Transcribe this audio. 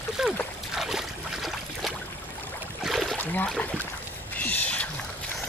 Kusog. Wa.